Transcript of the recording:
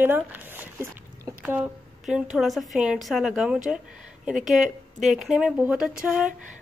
ना इसका प्रिंट थोड़ा सा फेंट सा लगा मुझे। ये देखिए, देखने में बहुत अच्छा है।